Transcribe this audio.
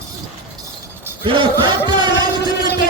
ఇలా కోట.